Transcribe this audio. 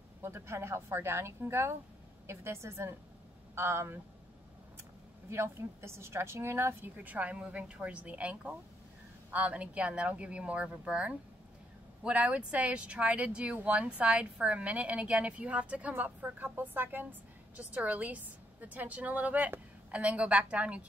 Will depend how far down you can go. If this isn't, if you don't think this is stretching you enough, you could try moving towards the ankle. And again, that'll give you more of a burn. What I would say is try to do one side for a minute. And again, if you have to come up for a couple seconds just to release the tension a little bit and then go back down, you